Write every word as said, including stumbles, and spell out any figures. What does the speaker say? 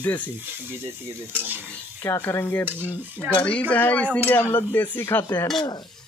देसी। विदेशी के देसी। क्या करेंगे, गरीब है इसीलिए हम लोग देसी खाते हैं ना।